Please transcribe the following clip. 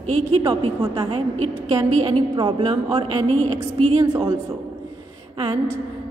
एक ही topic होता है। It can be any problem or any experience also. And